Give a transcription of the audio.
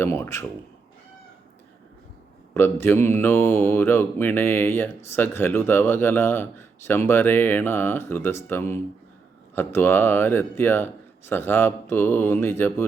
മോക്ഷവും. പ്രദ്യുമ്നോ രൗക്മിണേയ സഖലു തവ കലാ ശമ്പരേണ ഹൃദസ്ഥം ഹത്വാരത്യ സഹാപ്തോ നിജപുര.